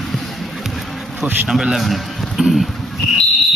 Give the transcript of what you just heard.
Push number 11.